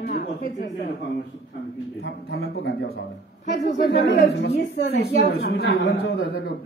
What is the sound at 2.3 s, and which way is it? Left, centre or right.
A woman's voice, left.